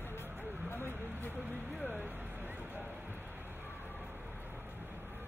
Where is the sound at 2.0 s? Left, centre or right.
Right.